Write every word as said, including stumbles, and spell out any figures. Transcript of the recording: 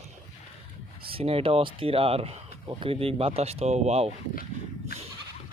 সিনারিটা অস্থির আর প্রাকৃতিক বাতাস তো ওয়াও।